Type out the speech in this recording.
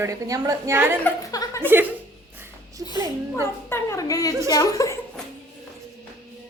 ഞാനൊന്ന് എന്ത് വട്ടം കറങ്ങി.